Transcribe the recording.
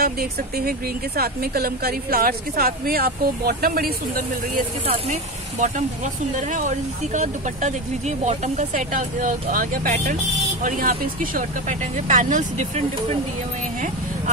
आप देख सकते हैं ग्रीन के साथ में कलमकारी फ्लावर्स के साथ में आपको बॉटम बड़ी सुंदर मिल रही है। इसके साथ में बॉटम बहुत सुंदर है और इसी का दुपट्टा देख लीजिए, बॉटम का सेट आ गया पैटर्न और यहाँ पे इसकी शर्ट का पैटर्न है। Panels different different दिए हुए हैं।